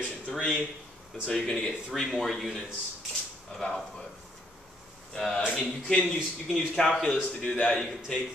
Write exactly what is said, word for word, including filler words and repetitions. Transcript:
Three, and so you're gonna get three more units of output. Uh, again, you can use you can use calculus to do that. You can take